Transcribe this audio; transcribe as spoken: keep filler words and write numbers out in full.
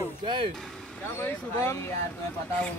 क्या भाई शुभम? यार, तुम्हें पता हो।